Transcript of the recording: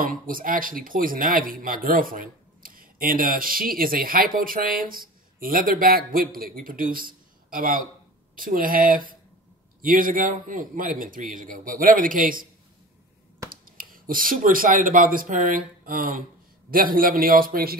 Was actually Poison Ivy, my girlfriend. And she is a hypotrans leatherback witblits we produced about 2.5 years ago. It might have been 3 years ago, but whatever the case, was super excited about this pairing. Definitely loving the offspring. She